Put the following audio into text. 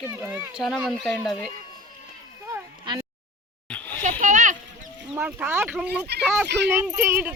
చాలా మందికి అయిండవి. మా తాతలు ముత్తాతల నుంచి.